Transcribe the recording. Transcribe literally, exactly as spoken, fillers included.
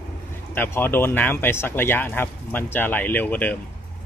แต่พอโดนน้ำไปสักระยะนะครับ มันจะไหลเร็วกว่าเดิม